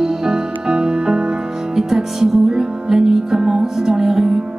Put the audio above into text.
Les taxis roulent, la nuit commence dans les rues.